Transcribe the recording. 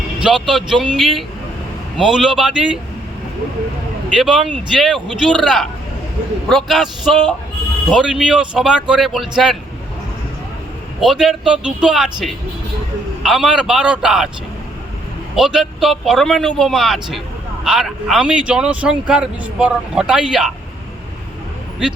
যত জঙ্গি, মৌলবাদী এবং যে হুজুররা প্রকাশ্য ধর্মীয় সভা করে বলছেন, ওদের তো দুটো আছে, আমার 12টা আছে, ওদের তো পরমাণু বোমা আছে, আর আমি জনসংখ্যার বিস্ফোরণ ঘটাইয়া।